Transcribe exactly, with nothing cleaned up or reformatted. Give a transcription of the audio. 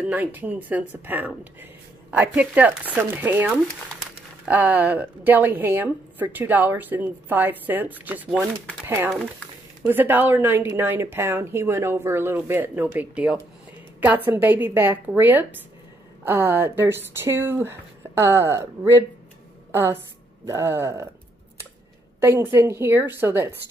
nineteen cents a pound. I picked up some ham, uh, deli ham, for two dollars and five cents, just one pound. It was a dollar ninety-nine a pound. He went over a little bit, no big deal. Got some baby back ribs. Uh, there's two uh, rib uh, uh, things in here, so that's